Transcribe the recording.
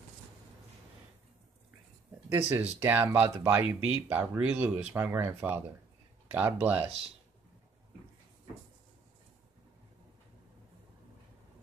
This is Down by the Bayou Beat by Rue Lewis, my grandfather. God bless.